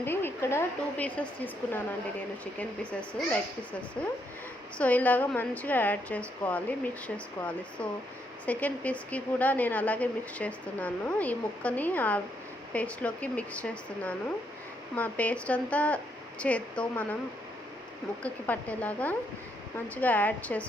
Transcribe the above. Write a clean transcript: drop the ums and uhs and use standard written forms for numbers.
ఇక్కడ 2 పీసెస్ తీసుకున్నానండి నేను, chicken pieces, leg pieces. So ఇలాగ మంచిగా యాడ్ చేసుకోవాలి, మిక్స్ చేసుకోవాలి. సో సెకండ్ పీస్కి కూడా నేను అలాగే మిక్స్ చేస్తున్నాను. ఈ ముక్కని ఆ పేస్ట్లోకి మిక్స్ చేస్తున్నాను. మా పేస్ట్ అంతా చేత్తో మనం ముక్కకి పట్టేలాగా మంచిగా యాడ్.